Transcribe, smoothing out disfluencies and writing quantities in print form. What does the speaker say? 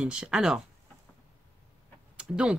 Alors, donc,